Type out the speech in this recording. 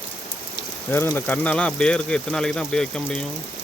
வேறு இந்த கண்ணெல்லாம் அப்படியே இருக்குது. எத்தனை நாளைக்கு தான் அப்படியே வைக்க முடியும்?